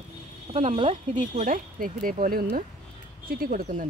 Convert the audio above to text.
അപ്പോൾ നമ്മൾ ഇതിൽ കൂടെ ഇതേപോലെ ഒന്ന് ചുറ്റി കൊടുക്കുന്നുണ്ട്.